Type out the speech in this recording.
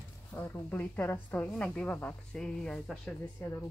Rublí teraz stojí, inak býva v akcii aj za 60 rublí.